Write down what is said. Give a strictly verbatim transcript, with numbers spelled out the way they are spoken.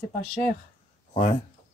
C'est pas cher. Ouais.